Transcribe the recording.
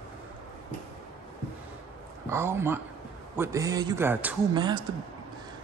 Oh my, what the hell? You got two master.